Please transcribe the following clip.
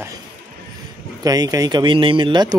कहीं कहीं कभी नहीं मिल रहा है तो।